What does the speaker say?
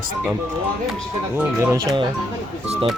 Stamp. Oh, meron siya. Stamp.